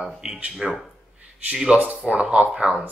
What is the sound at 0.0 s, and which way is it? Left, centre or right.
Speech, centre.